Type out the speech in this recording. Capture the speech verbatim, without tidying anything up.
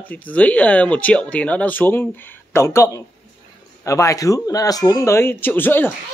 Dưới một triệu thì nó đã xuống tổng cộng vài thứ nó đã xuống tới triệu rưỡi rồi.